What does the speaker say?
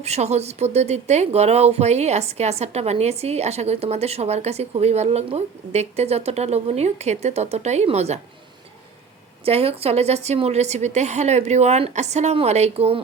সহজ পদ্ধতিতে ঘরোয়া উপায়ে আজকে আচারটা বানিয়েছি। আশা করি তোমাদের সবার কাছে খুবই ভালো লাগবে। দেখতে যতটা লোভনীয়, খেতে ততটাই মজা। যাই হোক, চলে যাচ্ছি মূল রেসিপিতে। হ্যালো এভরিওয়ান, আসসালামু আলাইকুম।